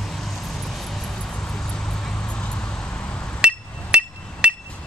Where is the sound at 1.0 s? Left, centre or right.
Centre.